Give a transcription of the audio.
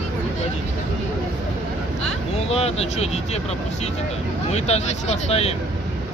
Ну ладно, что, детей пропустите-то. Мы-то здесь постоим.